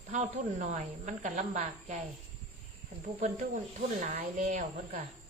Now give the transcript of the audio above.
เฮาทุนน้อยมันก็ลำบากใจ คันผู้เพิ่นทุนหลายแล้วเพิ่นก็